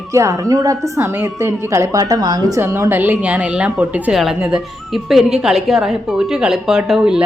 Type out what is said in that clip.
എനിക്ക് അറിഞ്ഞുകൂടാത്ത സമയത്ത് എനിക്ക് കളിപ്പാട്ടം വാങ്ങിച്ചു തന്നുകൊണ്ടല്ലേ ഞാൻ എല്ലാം പൊട്ടിച്ച് കളഞ്ഞത്. ഇപ്പം എനിക്ക് കളിക്കാറായപ്പോൾ ഒരു കളിപ്പാട്ടവും ഇല്ല.